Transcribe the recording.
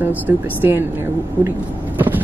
So stupid standing there. What do you?